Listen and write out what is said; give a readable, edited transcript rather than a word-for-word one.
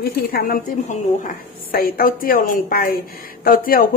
วิธีทำน้ำจิ้มของหนูค่ะ ใส่เต้าเจี้ยวลงไป เต้าเจี้ยว